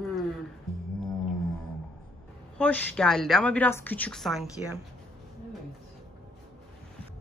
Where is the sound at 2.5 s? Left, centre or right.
Centre.